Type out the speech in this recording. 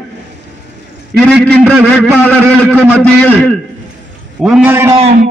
இருக்கின்ற வேட்பாளர்களுக்கு மத்தியில் உங்களிடம்.